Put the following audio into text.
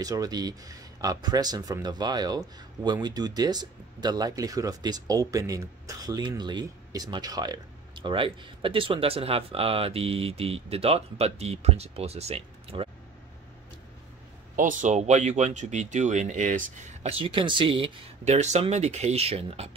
Is already present from the vial. When we do this, the likelihood of this opening cleanly is much higher. All right, but this one doesn't have the dot, but the principle is the same. All right. Also, what you're going to be doing is, as you can see, there's some medication.